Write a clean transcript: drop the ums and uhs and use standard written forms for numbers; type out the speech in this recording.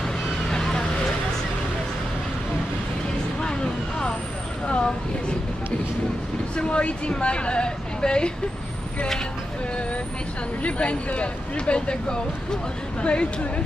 哦，是我已经买了一杯跟日本的狗杯子。